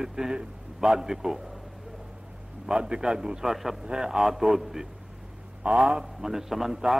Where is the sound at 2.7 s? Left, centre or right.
Centre.